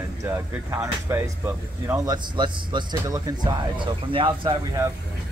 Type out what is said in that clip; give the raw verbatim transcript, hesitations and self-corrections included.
And uh, good counter space, but you know, let's let's let's take a look inside. So from the outside, we have.